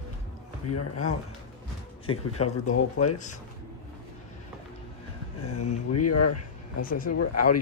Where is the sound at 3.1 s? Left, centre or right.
Left.